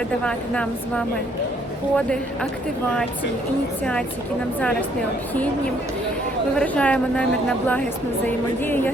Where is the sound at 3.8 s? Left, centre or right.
Centre.